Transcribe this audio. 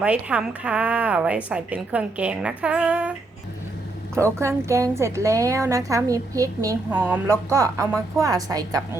ไว้ทำค่ะ ไว้ใส่เป็นเครื่องแกงนะคะ โขลกเครื่องแกงเสร็จแล้วนะคะ มีพริกมีหอมแล้วก็เอามาคั่วใส่กับหมู